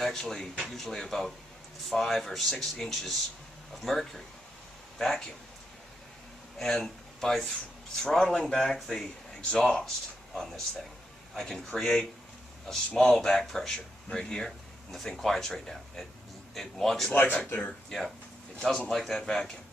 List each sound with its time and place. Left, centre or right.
0.0 s speech: centre
6.6 s speech: centre
17.1 s speech: left
17.8 s speech: centre